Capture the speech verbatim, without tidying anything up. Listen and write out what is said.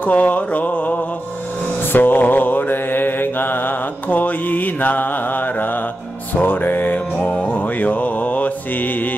それが恋ならそれもよし。